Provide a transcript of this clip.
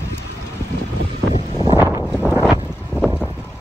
(no speech)